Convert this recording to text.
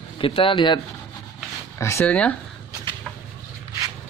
Kita lihat hasilnya.